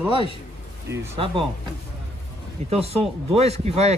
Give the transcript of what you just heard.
Relógio? Isso. Tá bom. Então são dois que vai.